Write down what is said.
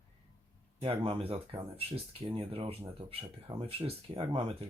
Jak mamy zatkane wszystkie niedrożne, to przepychamy wszystkie. Jak mamy tylko